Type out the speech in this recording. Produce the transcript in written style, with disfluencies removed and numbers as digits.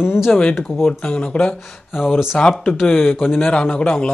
கொஞ்சம் வெயிட்டுக்கு போட்டாங்கன்னா கூட ஒரு சாப்பிட்டுட்டு கொஞ்ச நேரம் ஆனால் கூட அவங்களால.